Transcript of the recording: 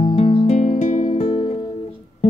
(no speech)